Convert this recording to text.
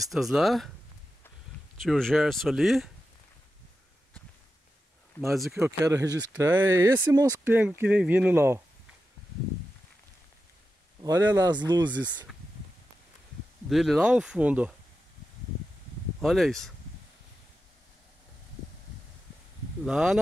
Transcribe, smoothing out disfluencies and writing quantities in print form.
Lá, tio Gerson ali. Mas o que eu quero registrar é esse monstrengo que vem vindo lá, ó. Olha lá as luzes dele lá ao fundo, ó. Olha isso. Lá na